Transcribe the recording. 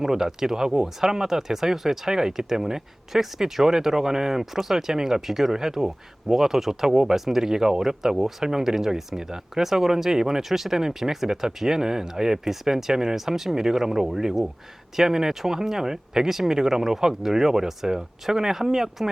낮기도 하고 사람마다 대사효소의 차이가 있기 때문에 2XB 듀얼에 들어가는 프로설티아민과 비교를 해도 뭐가 더 좋다고 말씀드리기가 어렵다고 설명드린 적이 있습니다. 그래서 그런지 이번에 출시되는 비맥스 메타 B에는 아예 비스벤티아민을 30mg으로 올리고 티아민의 총 함량을 120mg으로 확 늘려버렸어요. 최근에 한미약품에